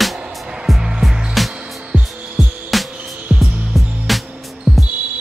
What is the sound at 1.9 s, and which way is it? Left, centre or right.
Music, right.